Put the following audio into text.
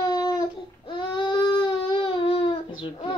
It's okay.